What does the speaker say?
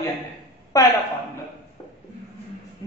है। पहला फार्मूला।